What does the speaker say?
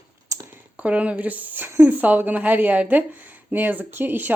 Koronavirüs salgını her yerde. Ne yazık ki. İnşallah.